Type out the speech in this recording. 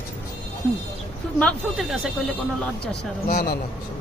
ফুতের কাছে কইলে কোনো লজ্জা সার না না না।